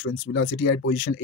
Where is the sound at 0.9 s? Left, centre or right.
Left.